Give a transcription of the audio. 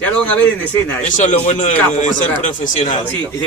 Ya lo van a ver en escena. Eso es lo bueno de ser profesional. Sí.